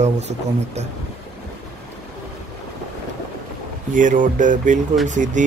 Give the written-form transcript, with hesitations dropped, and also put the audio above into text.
वो सुकून होता है। ये रोड बिल्कुल सीधी।